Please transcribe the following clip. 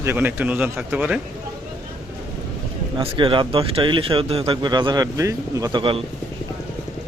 যে কোনো একটি নৌযান থাকতে পারে। আজকে রাত 10টা ইলিশার উদ্দেশ্যে থাকবে রাজারহাট বি। গতকাল।